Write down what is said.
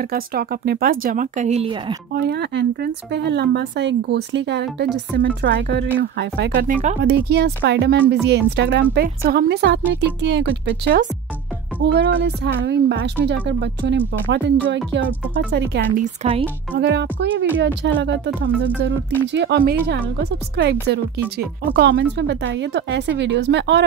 का स्टॉक अपने पास जमा कर ही लिया है। और यहाँ एंट्रेंस पे है लंबा सा एक घोस्टली कैरेक्टर जिससे मैं ट्राई कर रही हूँ हाई फाई करने का। और देखिए यहाँ स्पाइडरमैन बिजी है इंस्टाग्राम पे। सो हमने साथ में क्लिक किए हैं कुछ पिक्चर्स। ओवरऑल इस हैलोवीन बैश में जाकर बच्चों ने बहुत एंजॉय किया और बहुत सारी कैंडीज खाई। अगर आपको ये वीडियो अच्छा लगा तो थम्स अप ज़रूर दीजिए और मेरे चैनल को सब्सक्राइब ज़रूर कीजिए और कमेंट्स में बताइए तो ऐसे वीडियोस मैं और।